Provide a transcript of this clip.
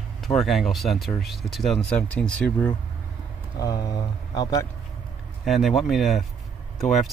Torque angle sensors, the 2017 Subaru Outback, and they want me to go after.